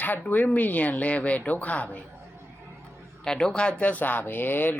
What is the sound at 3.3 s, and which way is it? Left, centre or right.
A woman's voice, centre.